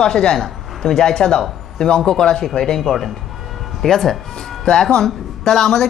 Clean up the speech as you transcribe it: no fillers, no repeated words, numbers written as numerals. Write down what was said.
আসে যায় না, তুমি যা ইচ্ছা দাও, তুমি অঙ্ক করা শিখো, এটা ইম্পর্টেন্ট, ঠিক আছে? তো এখন তাহলে আমাদের।